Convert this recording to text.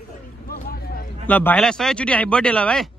ल भाइलाई 100 चोटि ह्याप्पी बर्थडे ल भाइ।